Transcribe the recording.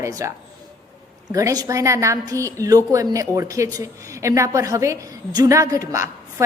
જાડેજા ગણેશભાઈના નામથી લોકો એમને ઓળખે છે. એમના પર હવે જુનાગઢમાં.